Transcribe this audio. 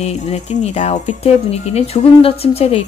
눈에 띕니다. 업비트의 분위기는 조금 더 침체돼.